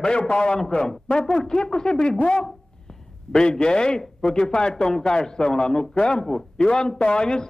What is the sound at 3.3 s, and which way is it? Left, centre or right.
A man's voice, left.